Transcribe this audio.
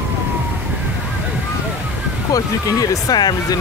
Of course, you can hear the sirens in